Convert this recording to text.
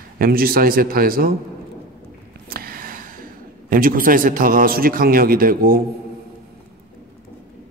Mg 사인 세타에서 mg 코사인 세타가 수직항력이 되고.